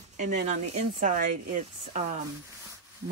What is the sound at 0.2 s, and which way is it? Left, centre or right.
Speech, right.